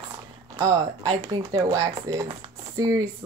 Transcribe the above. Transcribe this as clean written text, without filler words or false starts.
I think their waxes, seriously.